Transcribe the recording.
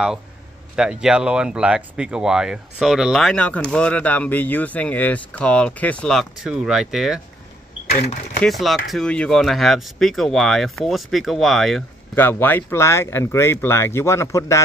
That yellow and black speaker wire. So the line out converter that I'm be using is called Kisslock 2 right there. In Kisslock 2, you're gonna have speaker wire, 4 speaker wire. You got white black and gray black. You want to put that